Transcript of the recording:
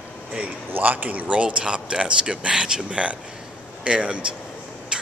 A locking roll top desk, imagine that. And